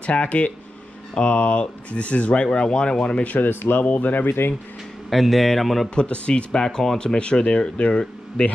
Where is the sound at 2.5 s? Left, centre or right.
Left.